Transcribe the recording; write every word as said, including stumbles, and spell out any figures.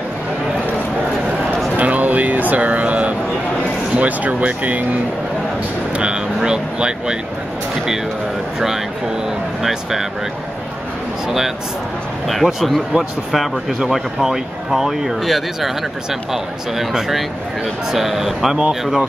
And all these are uh, moisture wicking, um, real lightweight, keep you uh, dry and cool, nice fabric. So that's that one. What's the what's the fabric? Is it like a poly poly or? Yeah, these are one hundred percent poly, so they don't Okay. shrink. It's uh, yeah. I'm all for those.